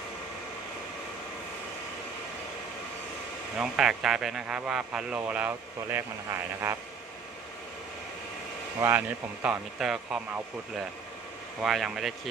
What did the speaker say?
ไม่ต้องแปลกใจไปนะครับว่า pulse low แล้วตัวเลขมันหายนะครับ ว่าอันนี้ผมต่อมิเตอร์คร่อม output เลย ว่ายังไม่ได้คีบ